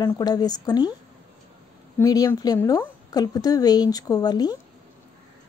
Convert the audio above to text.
కూడా వేసుకొని మీడియం ఫ్లేమ్లో కలుపుతూ వేయించుకోవాలి.